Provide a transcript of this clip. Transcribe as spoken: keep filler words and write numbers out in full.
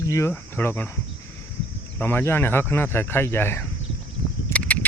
ગયો થોડો ઘણો. તો આમાં જો આને હક ના થાય, ખાઈ જાય.